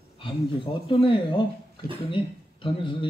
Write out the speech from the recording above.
아무개가 어떤 애예요? 그랬더니 담임 선생님이.